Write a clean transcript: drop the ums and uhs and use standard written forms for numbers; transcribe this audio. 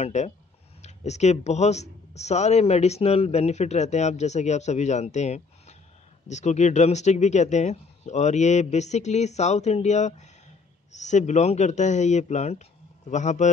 है। इसके बहुत सारे मेडिसिनल बेनिफिट रहते हैं, आप जैसा कि आप सभी जानते हैं, जिसको कि ड्रमस्टिक भी कहते हैं। और ये बेसिकली साउथ इंडिया से बिलोंग करता है ये प्लांट। वहाँ पर।